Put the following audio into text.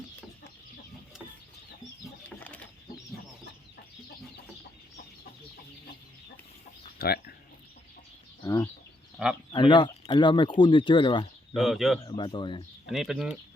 ครับ อันเราไม่คุ้นจะเจอเลยวะ เออเจอ บาโตเนี่ย อันนี้เป็น